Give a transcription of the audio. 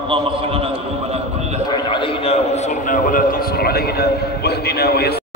اللهم اغفر لنا ذنوبنا كلها علينا، وانصرنا ولا تنصر علينا، واهدنا ويسر.